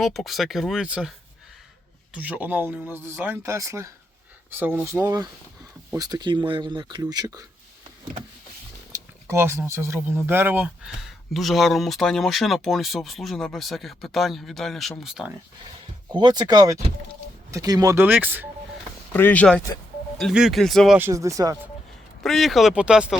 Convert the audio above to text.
Кнопок, все керується. Тут же оновлений у нас дизайн Тесли. Все у нас нове. Ось такий має вона ключик. Класно це зроблено дерево. В дуже гарному стані машина, повністю обслужена, без всяких питань, в ідеальнішому стані. Кого цікавить такий Model X, приїжджайте. Львів, Кільцева 60. Приїхали, потестили.